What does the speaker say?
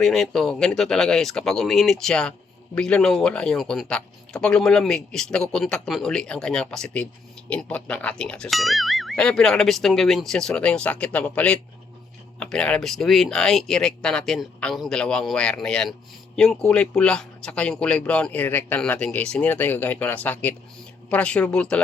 Na ito, ganito talaga guys, kapag umiinit siya, biglang nawawala yung contact. Kapag lumalamig, is nagko-contact naman uli ang kanyang positive input ng ating accessory. Kaya pinaka-the best itong gawin, since wala tayong socket na papalit, ang pinaka-the best gawin ay irekta natin ang dalawang wire na yan. Yung kulay pula at saka yung kulay brown, irekta na natin guys. Hindi na tayo gagamit pa ng socket para sure ball talaga.